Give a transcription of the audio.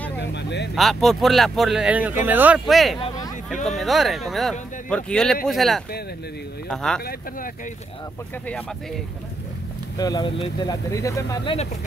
Ah, en el comedor, pues. El comedor, el comedor. Porque yo le puse la... Ustedes, le digo yo. Ajá. Porque hay personas que dicen, ah, ¿por qué se llama así? Pero de las Delicias de Marlene, porque